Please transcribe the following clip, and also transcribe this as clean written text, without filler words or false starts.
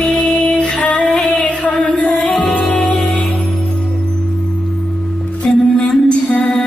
มีใคร คนไหน เป็นเหมือนเธอ